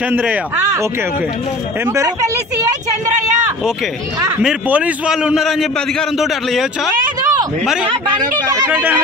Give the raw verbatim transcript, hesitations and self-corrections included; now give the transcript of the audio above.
Chandraiah. Okay okay, ఏం పేరు? Chandraiah. Okay, మీరు పోలీస్ వాళ్ళు ఉన్నారని చెప్పి అధికారంతో అట్లా చేయొచ్చా? మరి? ఎక్కడ?